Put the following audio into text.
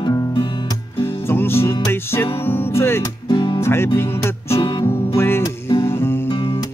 总是得先醉才品得出味。